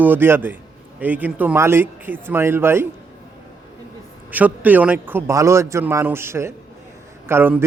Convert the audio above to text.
দিয়া দেয়। এই কিন্তু মালিক ইসমাইল ভাই সত্যি অনেক খুব ভালো একজন মানুষ সে, কারণ।